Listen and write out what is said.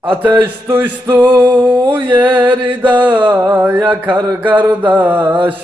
Ateş düştü yeri de yakar kardeş.